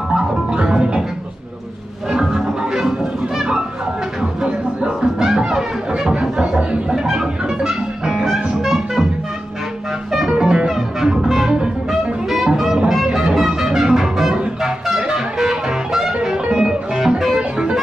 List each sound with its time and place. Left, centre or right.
0.1 s music: centre
2.0 s music: centre
4.2 s music: right
10.1 s music: centre
11.1 s music: centre
17.4 s music: right